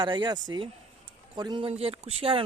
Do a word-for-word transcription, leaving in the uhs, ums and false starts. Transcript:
দাঁড়াইয়া আছি করিমগঞ্জের কুশিয়ারা।